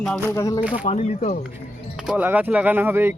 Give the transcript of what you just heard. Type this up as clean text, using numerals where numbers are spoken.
নারকেল গাছের লাগে তো পানি নিতে হবে। কলা গাছ লাগানো হবে। এই।